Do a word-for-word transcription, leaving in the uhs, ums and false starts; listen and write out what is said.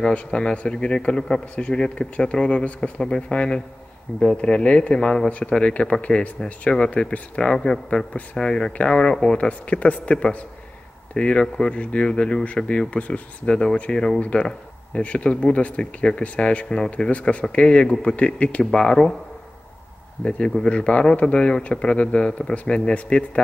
Gal šitą mes irgi reikaliuką pasižiūrėt, kaip čia atrodo viskas labai fainai. Bet realiai tai man vat šitą reikia pakeist, nes čia va taip išsitraukia, per pusę yra kiaura, o tas kitas tipas, tai yra kur iš dviejų dalių iš abiejų pusių susideda, o čia yra uždara. Ir šitas būdas, tai kiek išsiaiškinau, tai viskas ok, jeigu puti iki baro, bet jeigu virš baro, tada jau čia pradeda, ta prasme, nespėt.